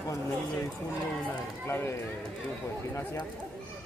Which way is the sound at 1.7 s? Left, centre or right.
Left.